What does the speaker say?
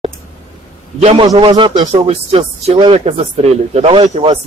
Я можу вважати, що ви сейчас человека застрелите. Давайте вас.